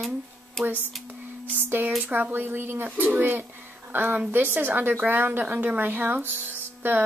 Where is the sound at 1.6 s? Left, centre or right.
Right.